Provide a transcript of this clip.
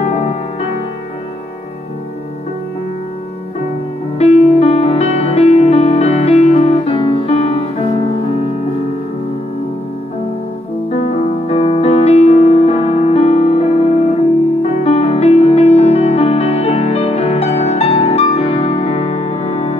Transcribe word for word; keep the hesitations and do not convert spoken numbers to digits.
(no speech)